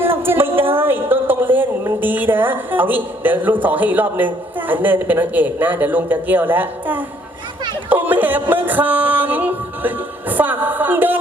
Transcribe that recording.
หรอกจะ ไม่ได้ต้องเล่นมันดีนะ เอางี้เดี๋ยวลุงสอนให้อีกรอบนึง อันเนอร์เป็นนางเอกนะ เดี๋ยวลุงจะเกี้ยวแล้ว จ้ะ โอ้แม่มะขามฝักด